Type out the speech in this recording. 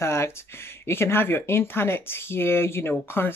You can have your internet here, you know,